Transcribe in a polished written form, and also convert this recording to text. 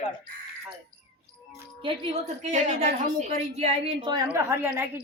કેટલી વખત કઈ કેટલી દાડ હમું કરી ગયા આવીને તો એમ તો હરિયા નાખી.